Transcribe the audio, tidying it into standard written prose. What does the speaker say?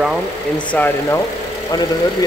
Brown inside and out. Under the hood, we